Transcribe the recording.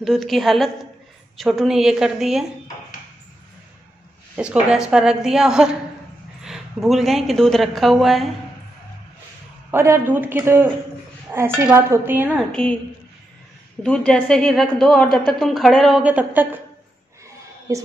दूध की हालत छोटू ने ये कर दी है, इसको गैस पर रख दिया और भूल गए कि दूध रखा हुआ है। और यार दूध की तो ऐसी बात होती है ना कि दूध जैसे ही रख दो और जब तक तुम खड़े रहोगे तब तक।